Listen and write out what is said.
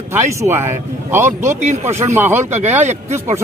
28 हुआ है और 2-3% माहौल का गया, 31%